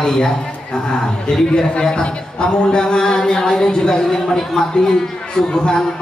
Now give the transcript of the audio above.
Ya. Nah, jadi biar kelihatan tamu undangan yang lainnya juga ingin menikmati suguhan.